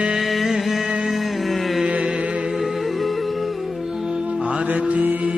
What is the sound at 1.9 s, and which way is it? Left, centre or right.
Music, right.